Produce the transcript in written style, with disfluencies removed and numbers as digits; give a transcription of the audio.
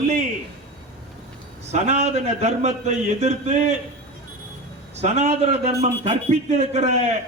சனாதன தர்மத்தை எதிர்த்து சனாதன தர்மம் கற்பித்திருக்கிற.